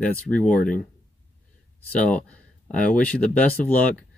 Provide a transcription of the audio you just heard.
That's rewarding. So I wish you the best of luck.